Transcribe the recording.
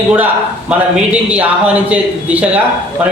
కూడా మన మీటింగ్కి ఆహ్వానించే దిశగా మనం.